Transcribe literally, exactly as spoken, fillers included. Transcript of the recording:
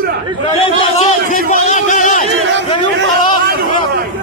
Vem, parceiro, vem falar, caralho! Vem falar!